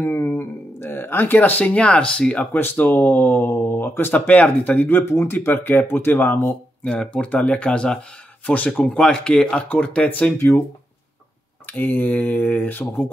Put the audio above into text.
anche rassegnarsi a questa perdita di 2 punti, perché potevamo portarli a casa forse con qualche accortezza in più e insomma con